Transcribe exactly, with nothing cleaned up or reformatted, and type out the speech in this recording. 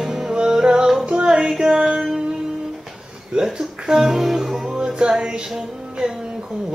ว่าเราใกล้กัน และทุกครั้งหัวใจฉันยังคง